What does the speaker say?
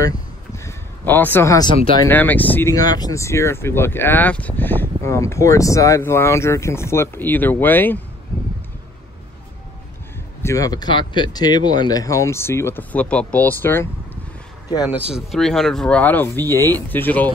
Also has some dynamic seating options here if we look aft. Port side lounger can flip either way. Do have a cockpit table and a helm seat with a flip-up bolster. Again, this is a 300 Verado V8 digital